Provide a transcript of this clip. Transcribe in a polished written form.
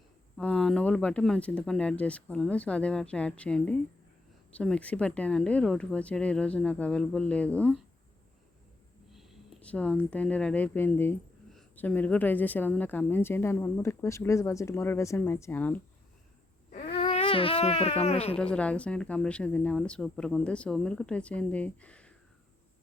నువ్వులు బట్టి మనం చింతపండు యాడ్ చేసుకోవాలండి. సో అదే వాటర్ యాడ్ చేయండి. So mixie పట్టానండి. రోటి పచ్చడి ఈరోజు నాకు అవైలబుల్ లేదు. సో అంతే అండి, రెడీ అయిపోయింది. సో మీరు కూడా ట్రై చేసి ఎలా ఉందో నాకు కామెంట్ చేయండి. And one more request, please watch it more advice in my channel. So super combination ఈరోజు రాగి సంగటి కాంబినేషన్ తిన్నామండి, సూపర్గా ఉంది. సో మీరు కూడా ట్రై చేయండి.